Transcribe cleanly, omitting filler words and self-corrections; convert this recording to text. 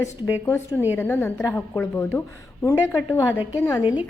ಎಷ್ಟು ಬೇಕೋ ಅಷ್ಟು ನೀರನ್ನು ನಂತರ ಹಾಕ್ಕೊಳ್ಬೋದು. ಉಂಡೆ ಕಟ್ಟುವ ಹದಕ್ಕೆ ನಾನಿಲ್ಲಿ.